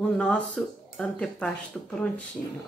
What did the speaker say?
O nosso antepasto prontinho.